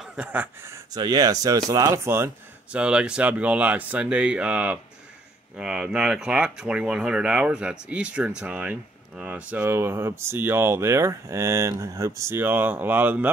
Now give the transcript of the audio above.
So yeah, so it's a lot of fun. So like I said, I'll be going live Sunday, 9 o'clock, 2100 hours. That's Eastern time. So I hope to see y'all there, and hope to see a lot of the members.